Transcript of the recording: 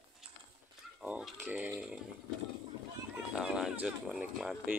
Oke, kita lanjut menikmati.